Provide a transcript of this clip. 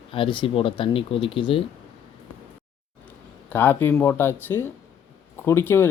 அரிசி போட தண்ணி கொதிக்குது. காப்பியும் போட்டாச்சு, குடிக்கவும்.